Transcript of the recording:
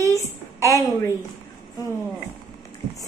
Angry.